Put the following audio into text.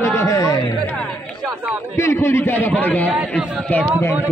लगा है, बिल्कुल ही जाना पड़ेगा इस बैट्समैन को।